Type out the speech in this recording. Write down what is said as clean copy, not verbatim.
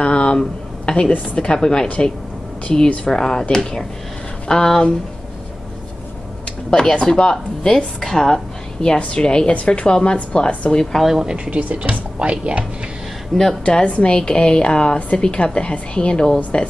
I think this is the cup we might take to use for daycare. But yes, we bought this cup yesterday. It's for 12 months plus, so we probably won't introduce it just quite yet. NUK does make a sippy cup that has handles that